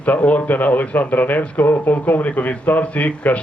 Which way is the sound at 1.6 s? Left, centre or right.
Left.